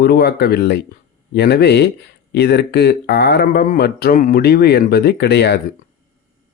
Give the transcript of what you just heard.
உருவாக்கவில்லை. எனவே இதற்கு ஆரம்பம் மற்றும் முடிவு என்பது கிடையாது.